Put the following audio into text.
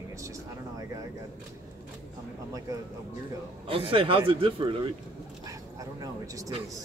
It's just, I don't know. I'm like a weirdo. I was gonna say, how's it different? I mean, I don't know. It just is.